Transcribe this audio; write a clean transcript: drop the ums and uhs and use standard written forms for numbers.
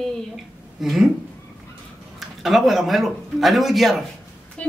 Amba kweka mwelo. Ani wĩkiara?